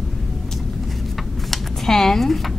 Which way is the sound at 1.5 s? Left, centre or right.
Centre.